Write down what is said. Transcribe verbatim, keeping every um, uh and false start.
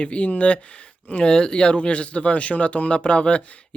W inny. E, Ja również zdecydowałem się na tą naprawę.